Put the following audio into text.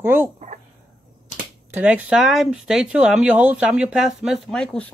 Group. Till next time, stay tuned. I'm your host. I'm your pastor, Mr. Michael Smith.